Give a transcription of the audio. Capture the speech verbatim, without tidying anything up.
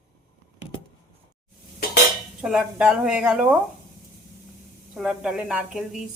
ছোলার ডাল হয়ে গেল। ছোলার ডালে নারকেল দিয়েছি।